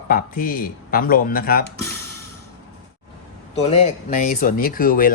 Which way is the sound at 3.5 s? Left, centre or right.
Centre.